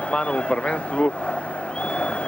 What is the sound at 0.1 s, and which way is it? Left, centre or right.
Speech, left.